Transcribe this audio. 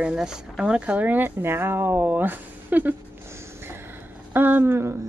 In this. I want to color in it now.